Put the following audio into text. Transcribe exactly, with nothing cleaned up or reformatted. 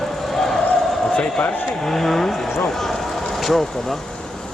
Оцей перший? Угу. Жовтий. Жовто, да?